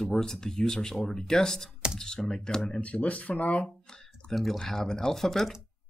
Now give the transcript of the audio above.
The words that the user's already guessed. I'm just going to make that an empty list for now. Then we'll have an alphabet.